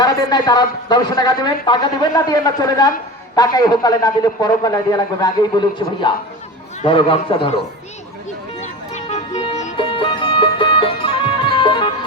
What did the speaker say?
যারা দেন নাই তারা 10 টাকা দিবেন, টাকা দিবেন না দিয়ে না চলে যান। টাকা ইহকালে না দিলে পরকালে দেওয়া লাগবে, আমি আগেই বলেছি ভাইয়া। ধরো গামছা ধরো।